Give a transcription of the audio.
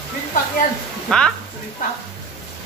Pinpak yan. Ha? Pinpak.